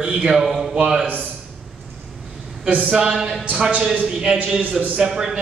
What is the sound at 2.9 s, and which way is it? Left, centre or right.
A man's voice, centre.